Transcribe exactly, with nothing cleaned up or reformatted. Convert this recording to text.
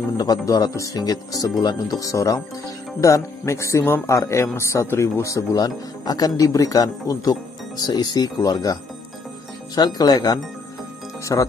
Mendapat dua ratus ringgit sebulan untuk seorang dan maksimum R M seribu sebulan akan diberikan untuk seisi keluarga. Syarat kelayakan, syarat.